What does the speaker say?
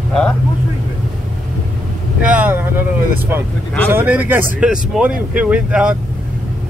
Huh? Yeah, I don't know where this phone. So in any case, this morning we went out.